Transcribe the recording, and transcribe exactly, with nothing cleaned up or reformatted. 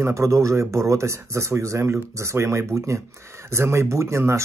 Продовжує боротись за свою землю, за своє майбутнє, за майбутнє нашого.